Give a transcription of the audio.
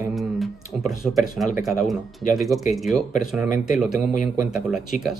Un proceso personal de cada uno. Ya os digo que yo personalmente lo tengo muy en cuenta con las chicas.